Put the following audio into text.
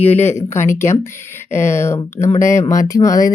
വീഡിയോയിൽ കാണിക്കാം. നമ്മുടെ മാധ്യമം, അതായത്.